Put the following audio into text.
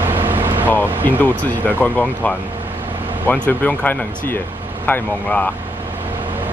哦，印度自己的观光团，完全不用开冷气耶，太猛啦！